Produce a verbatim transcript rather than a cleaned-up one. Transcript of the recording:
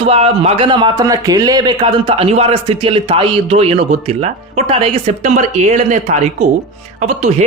ಅಥವಾ ಮಗನ ಮಾತನ್ನ ಕೇಳಲೇಬೇಕಾದಂಥ ಅನಿವಾರ್ಯ ಸ್ಥಿತಿಯಲ್ಲಿ ತಾಯಿ ಇದ್ರೋ ಏನೋ ಗೊತ್ತಿಲ್ಲ. ಒಟ್ಟಾರೆಯಾಗಿ ಸೆಪ್ಟೆಂಬರ್ ಏಳನೇ ತಾರೀಕು ಅವತ್ತು.